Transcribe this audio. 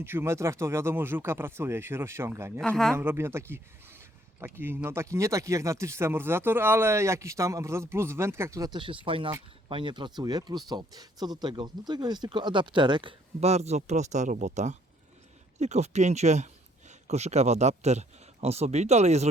Metrach to wiadomo, żyłka pracuje, się rozciąga, nie? Czyli nam robi na taki, no taki, nie taki jak na tyczce amortyzator, ale jakiś tam amortyzator plus wędka, która też jest fajna, fajnie pracuje, plus co? Co do tego? Do tego jest tylko adapterek, bardzo prosta robota. Tylko wpięcie koszyka w adapter, on sobie i dalej jest.